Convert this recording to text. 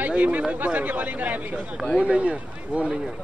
नहीं, वो leg bye होता है, वो नहीं है, वो नहीं है।